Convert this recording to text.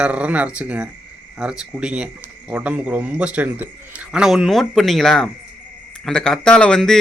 சர்றன்னு அரைச்சிக்குங்க. அரைச்சி குடிங்க, உடம்புக்கு ரொம்ப ஸ்ட்ரென்த்து. ஆனால் ஒன்று நோட் பண்ணிங்களா, அந்த கத்தாழை வந்து.